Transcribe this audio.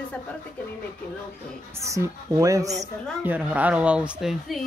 Esa parte que a mí me quedó que... Sí, pues. Y era raro va usted. Sí.